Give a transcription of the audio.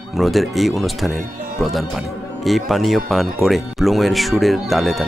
ম্রোদের এই অনুষ্ঠানের প্রধান পানি। এই পানীয় পান করে প্লুংয়ের সুরের তালে তালে।